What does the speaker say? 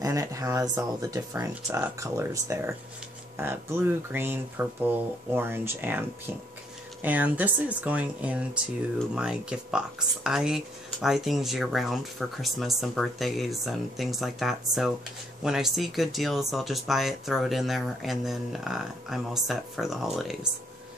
And it has all the different colors there. Blue, green, purple, orange, and pink. And this is going into my gift box. I buy things year round for Christmas and birthdays and things like that. So when I see good deals, I'll just buy it, throw it in there, and then I'm all set for the holidays.